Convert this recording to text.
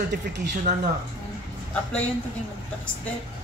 Certification ana. Applyan to ni mag tax debt.